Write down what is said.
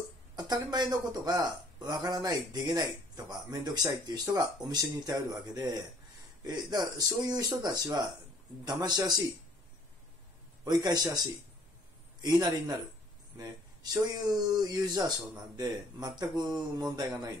当たり前のことがわからない、できないとか、めんどくさいっていう人がお店に頼るわけで、だからそういう人たちは騙しやすい、追い返しやすい、言いなりになる、ね、そういうユーザー層なんで全く問題がない。